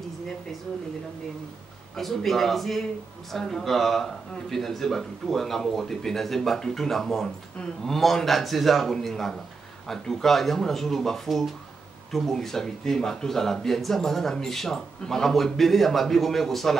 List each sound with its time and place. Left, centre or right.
2.0 s speech: centre